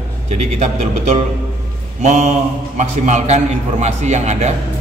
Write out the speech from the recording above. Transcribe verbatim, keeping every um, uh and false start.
Jadi kita betul-betul memaksimalkan informasi yang ada.